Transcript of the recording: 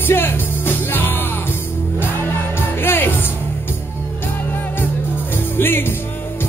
La. Rechts. Links.